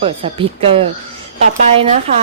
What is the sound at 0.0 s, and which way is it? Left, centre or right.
A woman's voice, right.